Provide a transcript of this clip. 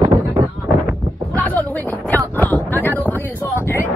大家看啊，图拉克芦荟凝胶啊，大家都发现说，哎。